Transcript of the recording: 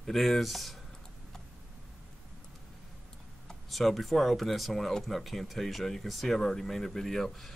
It is. So before I open this, I want to open up Camtasia. You can see I've already made a video.